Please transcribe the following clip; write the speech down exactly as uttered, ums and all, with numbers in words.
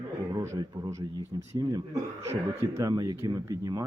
погрожують, погрожують їхнім сім'ям, щоб ті теми, які ми піднімаємо.